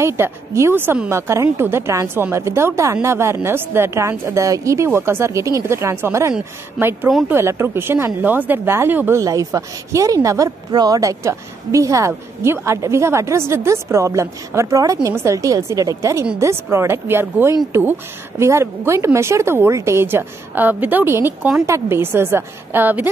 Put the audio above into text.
Give some current to the transformer. Without the unawareness, the EB workers are getting into the transformer and might prone to electrocution and lose their valuable life. Here in our product, we have addressed this problem. Our product name is LTLC detector. In this product, we are going to measure the voltage without any contact basis. Within